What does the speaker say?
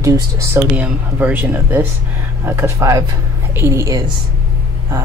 Reduced sodium version of this, because 580 is